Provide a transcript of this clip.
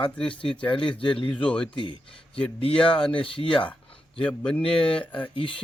35થી 40 જે લીઝો હતી, જે ડિયા અને શિયા જે બંને.